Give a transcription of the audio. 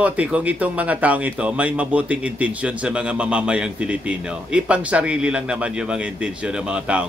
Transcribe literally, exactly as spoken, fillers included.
Kung itong mga taong ito may mabuting intensyon sa mga mamamayang Filipino, ipang sarili lang naman yung mga intensyon ng mga taong.